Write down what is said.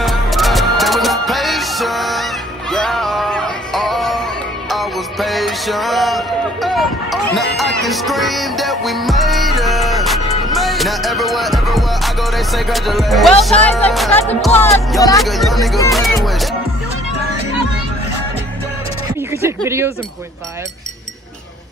They was not patient, yeah. Oh, I was patient. Now I can scream that we made it. Now everywhere I go, they say congratulations. Well, guys, I forgot to vlog. Young nigga, graduation. You could take videos in 0.5.